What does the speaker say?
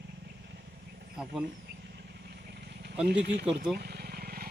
आपण अनदेखी करतो.